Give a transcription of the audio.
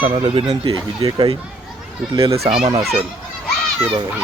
विनंती आहे की जे काही तुटलेलं सामान असेल ते बघा.